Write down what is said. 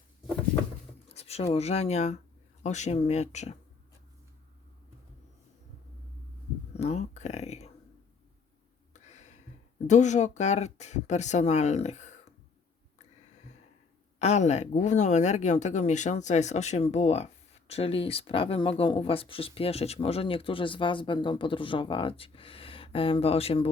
Z przełożenia 8 mieczy. No okej. Dużo kart personalnych. Ale główną energią tego miesiąca jest 8 buław, czyli sprawy mogą u Was przyspieszyć. Może niektórzy z Was będą podróżować, bo 8